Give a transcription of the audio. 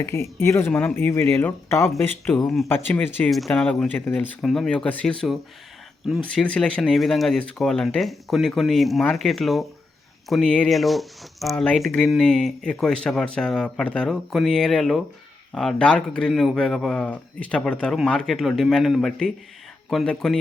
ఈరోజు మనం ఈ వీడియోలో టాప్ బెస్ట్ పచ్చిమిర్చి విత్తనాల గురించి అయితే తెలుసుకుందాం. ఈ యొక్క సీడ్స్ మనం సీడ్ సెలెక్షన్ ఏ విధంగా చేసుకోవాలంటే, కొన్ని కొన్ని మార్కెట్లో కొన్ని ఏరియాలో లైట్ గ్రీన్ని ఎక్కువ ఇష్టపడతారు, కొన్ని ఏరియాలో డార్క్ గ్రీన్ని ఇష్టపడతారు. మార్కెట్లో డిమాండ్ని బట్టి కొన్ని.